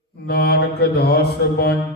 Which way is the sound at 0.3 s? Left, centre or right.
Left.